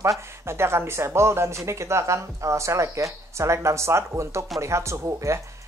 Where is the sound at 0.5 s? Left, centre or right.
Right.